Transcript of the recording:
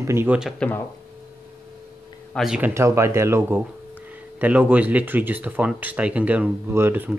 Company, go check them out. As you can tell by their logo, their logo is literally just a font that you can get on Word or something.